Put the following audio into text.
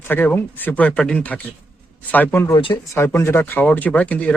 থাকে এবং সিপ্রোহেপ্টাডিন থাকে। সাইপন রয়েছে, সাইপন যেটা খাওয়া রুচি পায়, কিন্তু এর